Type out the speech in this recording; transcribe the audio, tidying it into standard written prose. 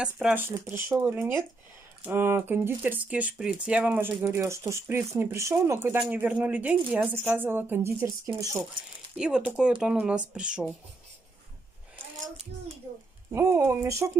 Спрашивали, пришел или нет кондитерский шприц. Я вам уже говорила, что шприц не пришел, но когда мне вернули деньги, я заказывала кондитерский мешок. И вот такой вот он у нас пришел. Ну, мешок.